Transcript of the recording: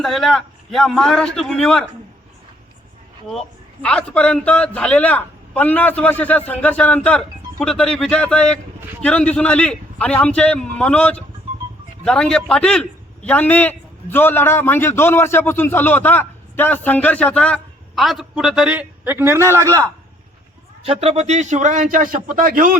झालेल्या या महाराष्ट्र भूमीवर आजपर्यंत झालेल्या 50 वर्षाच्या संघर्षानंतर कुठेतरी विजयाचा एक किरण दिसून आली आणि आमचे मनोज जरांगे पाटील यांनी जो लढा मागील 2 वर्षापासून चालू होता, त्या संघर्षाचा आज कुठेतरी एक निर्णय लागला. छत्रपती शिवरायांच्या शपथा घेऊन.